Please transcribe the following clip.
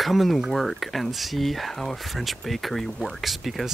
Come and work and see how a French bakery works, because